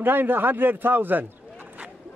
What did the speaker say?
900,000.